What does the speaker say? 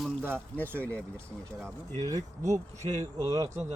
Ne söyleyebilirsin Yaşar abi? İrilik bu şey olaraktan da.